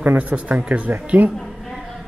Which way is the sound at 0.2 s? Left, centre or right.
Right.